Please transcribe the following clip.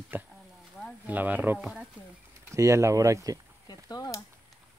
Lavar ropa. Sí, ya es la hora que todas.